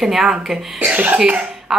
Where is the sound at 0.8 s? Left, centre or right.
Right.